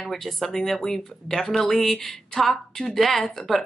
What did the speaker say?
Which is something that we've definitely talked to death, but